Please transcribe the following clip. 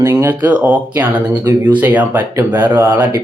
നിങ്ങൾക്ക് ഓക്കെയാണ്, നിങ്ങൾക്ക് യൂസ് ചെയ്യാൻ പറ്റും, വേറെ ആളെ.